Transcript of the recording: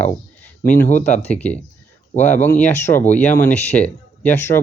খাও, মিনহু তার থেকে, ওয়া এবং ইয়াশরাবু, ইয়া মানে সে, ইয়াশরাবু।